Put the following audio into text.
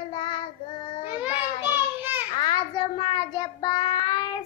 लाग बाई, आज माझ्या बाळ.